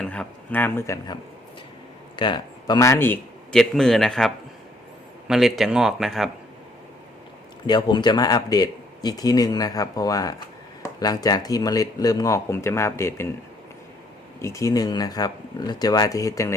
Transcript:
ครับงามมือกันครับ ก็ประมาณอีก7 มื้อนะครับ เมล็ดจะงอกนะครับ เดี๋ยวผมจะมาอัปเดตอีกทีหนึ่งนะครับ เพราะว่า หลังจากที่เมล็ดเริ่มงอก ผมจะมาอัปเดตเป็น อีกทีหนึ่งนะครับแล้วจะว่าจะเฮ็ดจังได